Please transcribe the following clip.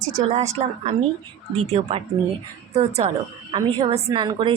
চলে আসলাম আমি দ্বিতীয় পার্ট নিয়ে। তো চলো, আমি সবাই স্নান করে।